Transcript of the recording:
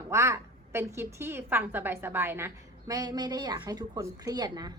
ว่าเป็นคลิปที่ฟังสบายๆนะ ไม่ได้อยากให้ทุกคนเครียดนะ